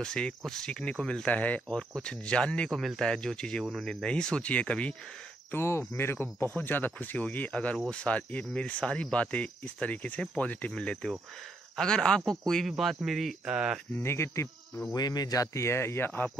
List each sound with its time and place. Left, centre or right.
0.0 s speech: centre
5.5 s speech: left; by 13.7 s centre
13.9 s speech: left
15.0 s speech: left